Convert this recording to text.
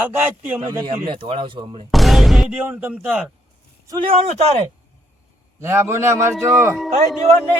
ગાયથી અમને જતી તમે અમને તોડાવશો અમને. રહે. કઈ નહીં દેવાનું તમ તાર. શું લેવાનું તારે? લે આબુ ને મરચું. કઈ દેવાનું નહીં.